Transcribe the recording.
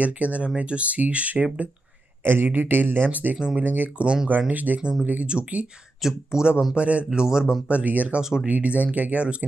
Rear के अंदर हमें जो C shaped LED tail lamps देखने को मिलेंगे, क्रोम गार्निश देखने को मिलेगी, जो कि जो पूरा बम्पर है, lower bumper rear का, उसको रीडिज़ाइन किया गया और उसके।